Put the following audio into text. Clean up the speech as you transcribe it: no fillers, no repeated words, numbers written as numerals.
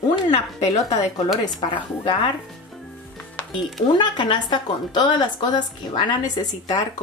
Una pelota de colores para jugar y una canasta con todas las cosas que van a necesitar.